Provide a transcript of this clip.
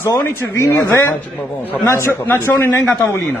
Zoni që vini dhe na çoni ne nga tavolina.